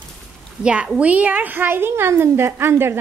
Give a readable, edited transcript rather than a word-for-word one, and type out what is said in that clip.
Yeah, we are hiding under the